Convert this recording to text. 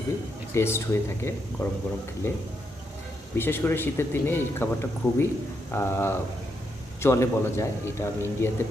Test হয়ে থাকে গরম গরম খেলে। বিশেষ করে শীতের দিনে এই খাবারটা খুবই চলে বলা যায়। এটা আমি ইন্ডিয়াতে।